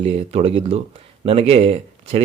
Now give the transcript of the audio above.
ತೊಡಗಿದ್ಲು. ನನಗೆ ಚಳಿ.